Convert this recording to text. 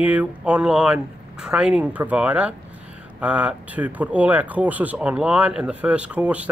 New online training provider to put all our courses online, and the first course